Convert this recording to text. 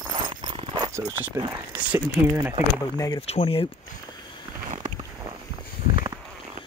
So it's just been sitting here, and I think it's about negative 20 out.